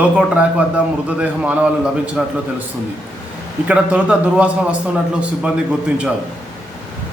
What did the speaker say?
Loco track వద్ద మృతదేహం ఆనవాళ్లు లభించినట్లు తెలుస్తుంది. ఇక్కడ తొలుత దుర్వాసన వస్తున్నట్లు సిబ్బంది గుర్తించారు.